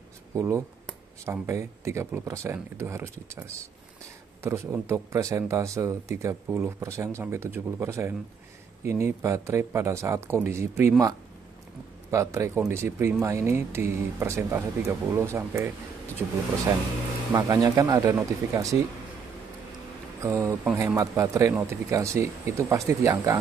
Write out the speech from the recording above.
10 sampai 30% itu harus dicas. Terus untuk persentase 30% sampai 70% ini baterai pada saat kondisi prima. Baterai kondisi prima ini di persentase 30 sampai 70%. Makanya kan ada notifikasi penghemat baterai, notifikasi itu pasti di angka.